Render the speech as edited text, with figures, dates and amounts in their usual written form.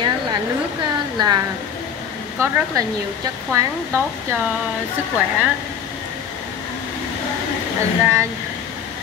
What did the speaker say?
Là nước là có rất là nhiều chất khoáng tốt cho sức khỏe. Thành ra.